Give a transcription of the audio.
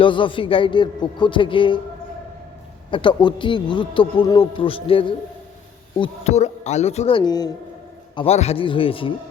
Philosophy গাইডের পক্ষ থেকে একটা অতি গুরুত্বপূর্ণ প্রশ্নের উত্তর আলোচনা নিয়ে আবার হাজির হয়েছি।